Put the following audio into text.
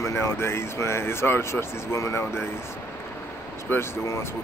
Nowadays, man. It's hard to trust these women nowadays, especially the ones with